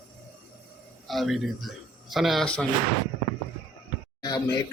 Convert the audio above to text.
આવી રીતે સને આસાની. આ મેં.